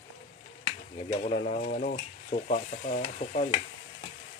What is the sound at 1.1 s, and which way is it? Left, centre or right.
Stir, left.